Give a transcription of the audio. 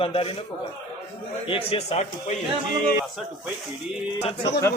अंधारी नको का? 160 रुपये, 60 रुपये केळी, 70.